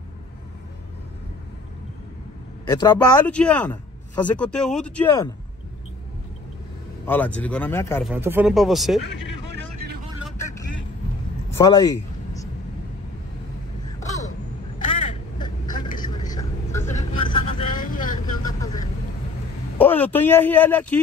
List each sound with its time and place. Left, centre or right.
2.7 s speech: centre
7.1 s speech: centre
8.1 s speech: centre
11.5 s speech: centre
13.9 s a sound: centre
14.9 s vehicle: centre
19.8 s a man's voice: centre